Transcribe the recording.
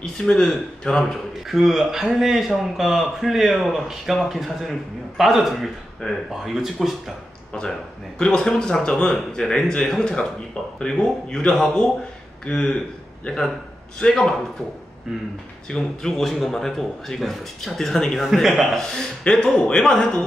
있으면은 결함이죠, 그게. 그 할레이션과 플레어가 기가 막힌 사진을 보면 빠져듭니다. 네. 아, 이거 찍고 싶다. 맞아요. 네. 그리고 세 번째 장점은 이제 렌즈의 형태가 좀 이뻐요. 그리고 유려하고 그 약간 쇠가 많고 지금 들고 오신 것만 해도 사실 이건 TTR 디자인이긴 한데 얘도 얘만 해도.